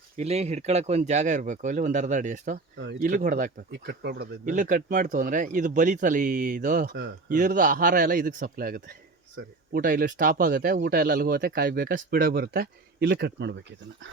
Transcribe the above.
ಇಲ್ಲಿ ಹಿಡ್ಕೊಳಕ್ಕೆ ಒಂದು ಜಾಗ ಇರಬೇಕು. ಇಲ್ಲಿ ಒಂದು ಅರ್ಧ ಅಡಿ ಅಷ್ಟು. ಇಲ್ಲಿಗೆ ಹೊಡೆದಾಕ್ಬೇಕು. ಈಗ ಕಟ್ ಮಾಡ್ಬಿಡೋದು ಇದನ್ನ. ಇಲ್ಲಿ ಕಟ್ ಮಾಡ್ತು ಅಂದರೆ ಇದು ಬಲಿತಲ್ಲ ಇದು. ಇದ್ರದ್ದು ಆಹಾರ ಎಲ್ಲ ಇದಕ್ಕೆ ಸಪ್ಲೈ ಆಗುತ್ತೆ. ಊಟ ಇಲ್ಲಿ ಸ್ಟಾಪ್ ಆಗುತ್ತೆ, ಊಟ ಎಲ್ಲ ಅಲ್ಲಿಗೆ ಹೋಗುತ್ತೆ. ಕಾಯಿ ಬೇಕಾ ಸ್ಪೀಡಾಗಿ ಬರುತ್ತೆ. ಇಲ್ಲಿ ಕಟ್ ಮಾಡ್ಬೇಕು ಇದನ್ನು.